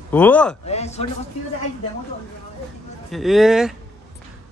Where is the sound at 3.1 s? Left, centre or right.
Centre.